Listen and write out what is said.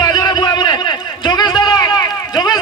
ବାଜରେ ବୁଆ ମାନେ। ଯୋଗେଶ ଦାଦା, ଯୋଗେଶ।